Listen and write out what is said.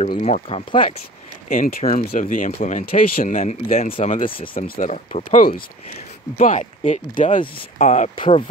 More complex in terms of the implementation than some of the systems that are proposed. But it does provide